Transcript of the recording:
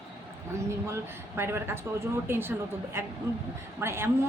নির্মল বাইরে বাইরে কাজ করে, ওই জন্য ওর টেনশন হতো। মানে এমন।